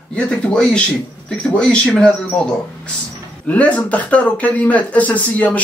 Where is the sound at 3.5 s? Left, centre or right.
Centre.